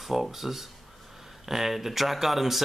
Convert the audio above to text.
Focuses. The Dracot himself.